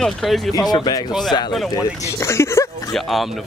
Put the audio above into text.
Know what's crazy? If I walk into Chipotle, I'm going to want to get Yeah, omnivore.